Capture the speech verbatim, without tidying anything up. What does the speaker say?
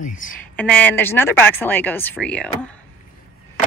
Nice. And then there's another box of Legos for you.